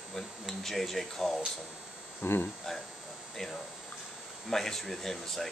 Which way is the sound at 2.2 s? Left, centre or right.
Left.